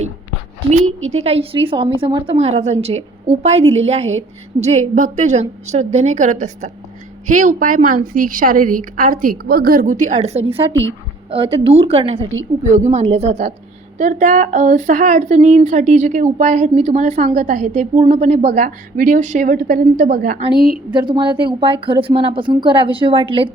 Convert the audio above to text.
मी इथे काही श्री स्वामी समर्थ महाराजांचे उपाय दिलेले आहेत, जे भक्तजन श्रद्धेने करत असतात. हे उपाय मानसिक, शारीरिक, आर्थिक व घरगुती अडचणीसाठी ते दूर करण्यासाठी उपयोगी मानले जातात. तर त्या 6 अडचणींसाठी जे काही उपाय आहेत मी तुम्हाला सांगत आहे, ते पूर्णपणे बघा, व्हिडिओ शेवटपर्यंत बघा आणि जर तुम्हाला ते उपाय खरंच मनापासून करावेसे वाटले.